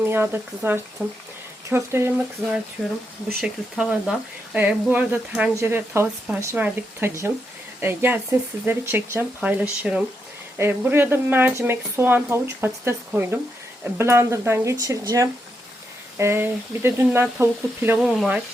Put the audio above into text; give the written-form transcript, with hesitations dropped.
Yağda kızarttım. Köftelerimi kızartıyorum bu şekilde tavada. Bu arada tencere tava siparişi verdik tacın. Gelsin sizleri çekeceğim, paylaşırım. Buraya da mercimek, soğan, havuç, patates koydum. Blender'dan geçireceğim. Bir de dünden tavuklu pilavım var.